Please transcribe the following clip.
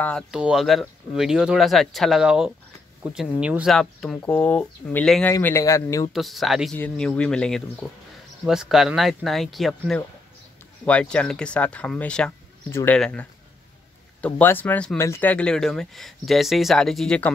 तो अगर वीडियो थोड़ा सा अच्छा लगा हो, कुछ न्यूज़ आप तुमको मिलेगा ही मिलेगा, न्यू तो सारी चीज़ें न्यू भी मिलेंगे तुमको। बस करना इतना है कि अपने वाइट चैनल के साथ हमेशा जुड़े रहना। तो बस फ्रेंड्स मिलते हैं अगले वीडियो में, जैसे ही सारी चीज़ें।